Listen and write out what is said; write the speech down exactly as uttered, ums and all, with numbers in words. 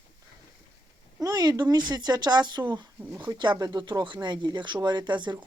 Ну і до місяця часу, хоча б до трьох неділь, якщо варите з.